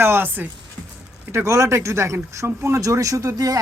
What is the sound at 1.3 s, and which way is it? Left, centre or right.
Speech, right.